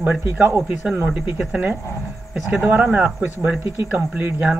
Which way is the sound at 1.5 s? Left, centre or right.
Right.